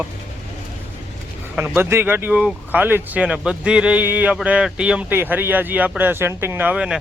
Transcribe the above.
અને બધી ગાડીઓ ખાલી જ છે ને બધી રહી આપણે ટીએમટી હરિયાજી આપણે સેન્ટિંગના આવે ને.